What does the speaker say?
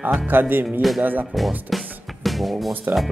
Academia das Apostas. Vou mostrar para